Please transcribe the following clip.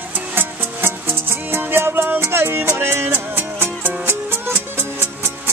India blanca y morena.